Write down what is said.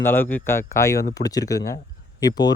இந்த அளவுக்கு காய் வந்து பிடிச்சிருக்குதுங்க. இப்போ ஒரு